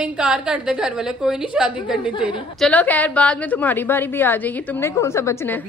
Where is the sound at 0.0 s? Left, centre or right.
Centre.